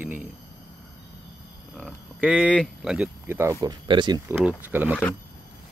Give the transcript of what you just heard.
Ini. Nah, oke, lanjut kita ukur, beresin peluru segala macam.